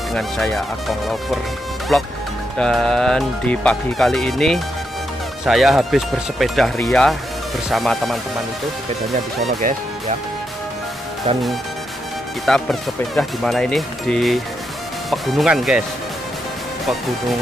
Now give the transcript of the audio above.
Dengan saya Akong Lover Vlog. Dan di pagi kali ini saya habis bersepeda ria bersama teman-teman, itu sepedanya di sono guys ya. Dan kita bersepeda di mana ini? Di pegunungan guys.